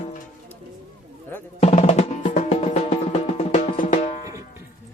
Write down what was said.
राहू दे.